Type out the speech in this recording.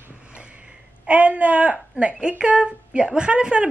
En nee, ja, we gaan even naar de